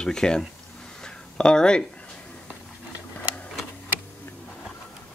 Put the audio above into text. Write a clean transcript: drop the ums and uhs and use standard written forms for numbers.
We can. All right.